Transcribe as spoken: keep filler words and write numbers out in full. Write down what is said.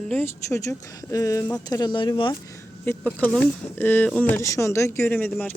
Çocuk e, mataraları var. Evet bakalım, e, onları şu anda göremedim arkadaşlar.